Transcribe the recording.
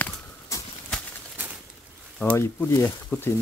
이 뿌리에 붙어 있는.